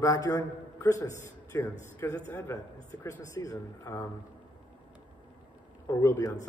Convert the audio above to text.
Back doing Christmas tunes, because it's Advent, it's the Christmas season, or will be on